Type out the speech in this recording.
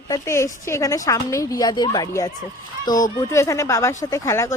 এসছি, এখানে সামনেই রিয়াদের বাড়ি আছে। তো বুটু এখানে বাবার সাথে খেলা।